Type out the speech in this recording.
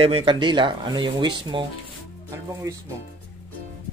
Mo yung kandila, ano yung wish mo? Ano bang wish mo?